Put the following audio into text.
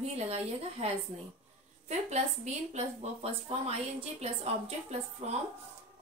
भी लगाइएगा, हैज नहीं। फिर plus been plus verb first form ING plus object plus from।